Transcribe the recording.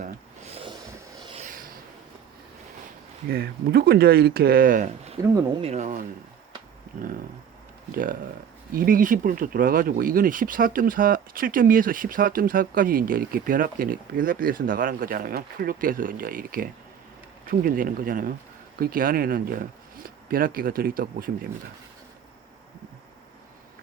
예, 무조건 이제 이렇게 이런 거 놓으면은 이제 220V 돌아가지고 이거는 14.4, 7.2에서 14.4까지 이제 이렇게 변압돼서 나가는 거잖아요. 출력돼서 이제 이렇게 충전되는 거잖아요. 그렇게 안에는 이제 변압기가 들어있다고 보시면 됩니다.